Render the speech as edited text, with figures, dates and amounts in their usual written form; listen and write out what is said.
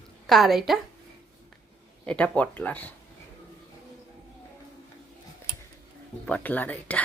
কার এটা? এটা পটলার, পটলার এটা।